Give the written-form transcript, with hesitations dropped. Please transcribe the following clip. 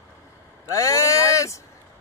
Rajesh.